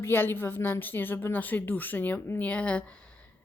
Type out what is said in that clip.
Zabijali wewnętrznie, żeby naszej duszy nie.